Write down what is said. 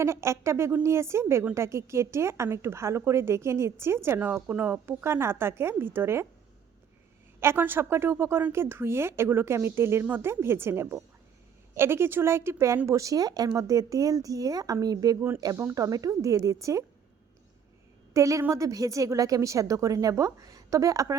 এখানে একটা বেগুন নিয়েছি, বেগুনটাকে কেটে আমি একটু ভালো করে দেখে নিচ্ছি যেন কোনো পোকা না থাকে ভিতরে। এখন সবকটি উপকরণকে ধুয়ে এগুলোকে আমি তেলের মধ্যে ভেজে নেব। এদিকে চুলায় একটি প্যান বসিয়ে এর মধ্যে তেল দিয়ে আমি বেগুন এবং টমেটো দিয়ে দিচ্ছি। তেলের মধ্যে ভেজে এগুলোকে আমি সেদ্ধ করে নেব। তবে আপনারা